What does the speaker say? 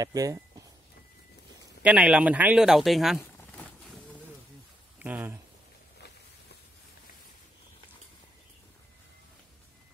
Đẹp ghê. Cái này là mình hái lứa đầu tiên hả anh? À.